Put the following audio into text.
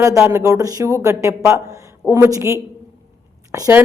ದಾನಗೌಡ್ರ, Shivu ಗಟ್ಟೆಪ್ಪ ಉಮಚ್ಗಿ, Sharana.